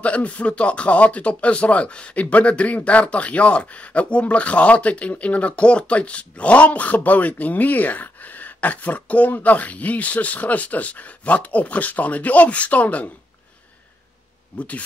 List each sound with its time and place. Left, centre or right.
0.0 s speech: left